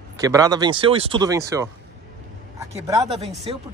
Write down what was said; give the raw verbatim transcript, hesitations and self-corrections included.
Quebrada venceu ou estudo venceu? A quebrada venceu porque